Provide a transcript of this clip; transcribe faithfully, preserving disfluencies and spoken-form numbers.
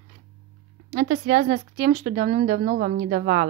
Это связано с тем, что давным-давно вам не давала.